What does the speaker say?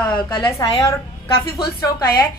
Colours आए हैं और काफी फुल स्टॉक आया है।